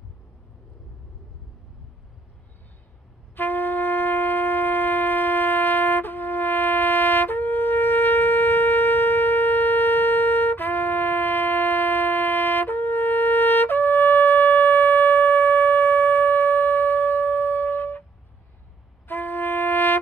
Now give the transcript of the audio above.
(no speech)